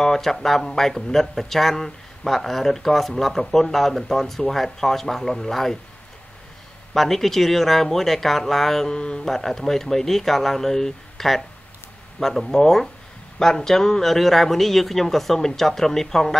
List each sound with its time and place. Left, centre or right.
0.0 s speech: centre
6.9 s speech: centre